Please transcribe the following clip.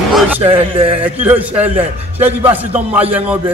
Kí ló ṣẹlẹ̀? Kí ló ṣẹlẹ̀? Ṣé tí bá ṣe tán máa yẹran ọbẹ̀?